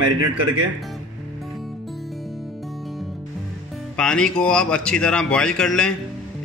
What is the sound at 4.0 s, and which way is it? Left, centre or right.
A man's voice, centre.